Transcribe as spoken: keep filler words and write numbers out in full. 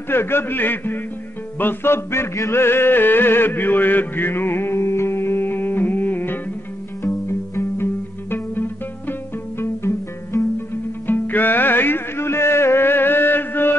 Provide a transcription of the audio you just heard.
قبلك بصبر قلبي ويقنو. كايس له ليه.